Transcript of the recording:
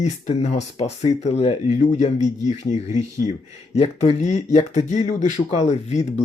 Істинного Спасителя людям від їхніх гріхів. Як тоді люди шукали відблиску.